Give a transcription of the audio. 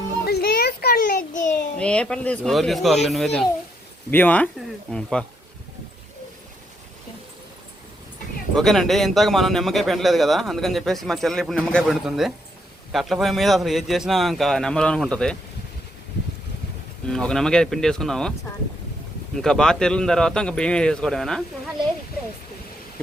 తీసుకోండి. ఏ పిల్ల తీసుకుంటే? ఎవరు తీసుకోవాలి? నువ్వే తిను. బియ్యమా? పా. ఓకేనండి, ఇంతాక మనం నిమ్మకాయ పిండలేదు కదా, అందుకని చెప్పేసి మా చెల్లెలు ఇప్పుడు నిమ్మకాయ పిండుతుంది. కట్ల పొయ్యి మీద అసలు ఏది చేసినా ఇంకా నెమ్మది ఉంటుంది. ఒక నిమ్మకాయ పిండి వేసుకుందాము. ఇంకా బాగా తెరిలిన తర్వాత ఇంకా బియ్యం వేసుకోవడమేనా? లేదు, ఇప్పుడే వేసుకుంటాం.